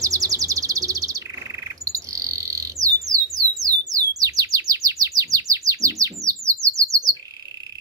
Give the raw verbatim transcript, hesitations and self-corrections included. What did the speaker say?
(no speech)